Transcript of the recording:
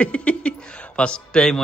First time.